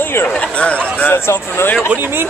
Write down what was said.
Does that sound familiar? What do you mean?